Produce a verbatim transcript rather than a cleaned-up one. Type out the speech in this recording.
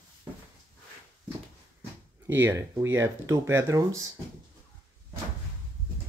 Here we have two bedrooms.